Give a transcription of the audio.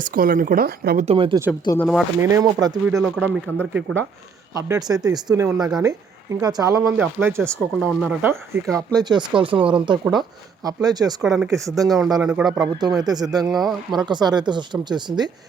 చేసుకోవాలని కూడా ప్రభుత్వం అయితే చెబుతుందన్నమాట. నేనేమో ప్రతి వీడియోలో కూడా మీకు అందరికీ కూడా అప్డేట్స్ అయితే ఇస్తూనే ఉన్నా కానీ ఇంకా చాలామంది అప్లై చేసుకోకుండా ఉన్నారట. ఇక అప్లై చేసుకోవాల్సిన వారంతా కూడా అప్లై చేసుకోవడానికి సిద్ధంగా ఉండాలని కూడా ప్రభుత్వం అయితే సిద్ధంగా మరొకసారి అయితే స్పష్టం చేసింది.